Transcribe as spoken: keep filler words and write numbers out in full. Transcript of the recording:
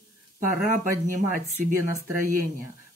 Пора поднимать себе настроение.